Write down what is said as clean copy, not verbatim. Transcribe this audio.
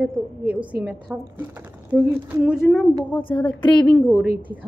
तो ये उसी में था, क्योंकि मुझे ना बहुत ज़्यादा क्रेविंग हो रही थी।